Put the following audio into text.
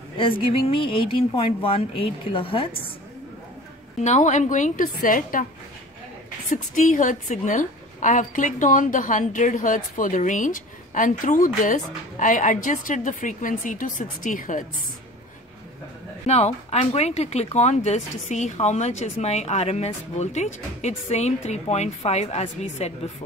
Is giving me 18.18 kilohertz. Now I'm going to set 60 hertz signal. I have clicked on the 100 hertz for the range, and through this I adjusted the frequency to 60 hertz. Now I'm going to click on this to see how much is my RMS voltage. It's same 3.5 as we said before.